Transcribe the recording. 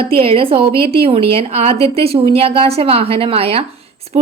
7 Soviet union ആദ്യത്തെ ശൂന്യാകാശ വാഹനമായ.